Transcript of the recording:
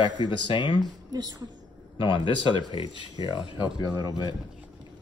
Exactly the same? This one. No, on this other page. Here, I'll help you a little bit.